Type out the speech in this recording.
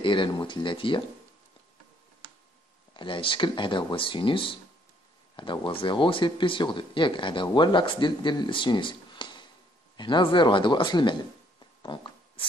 المثلثيه على شكل، هذا هو ال sinus، هذا هو zéro، c'est pi sur deux، ياك؟ هذا هو l'axe ديال ال sinus. هنا zéro، هذا هو أصل المعلم. Donc.